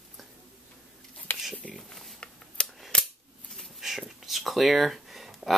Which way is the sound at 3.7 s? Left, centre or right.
Centre.